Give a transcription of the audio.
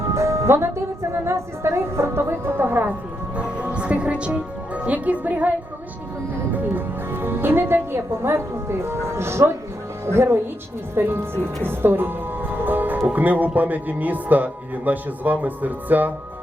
Вона дивиться на нас із старих фронтових фотографій, з тих речей, які зберігають колишні фронтовики, і не дає померкнути жодній героїчній сторінці історії. У книгу пам'яті міста і наші з вами серця.